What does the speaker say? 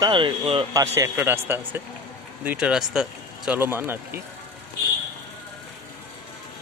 তার পাশে একটা রাস্তা আছে, দুইটা রাস্তা চলমান আর কি।